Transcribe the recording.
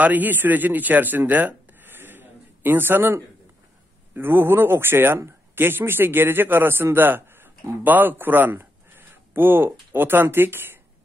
Tarihi sürecin içerisinde insanın ruhunu okşayan, geçmişle gelecek arasında bağ kuran bu otantik.